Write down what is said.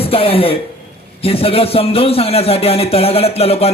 काय आहे हे सगळं समजावून सांगण्यासाठी आणि तळागाळातल्या लोकांना.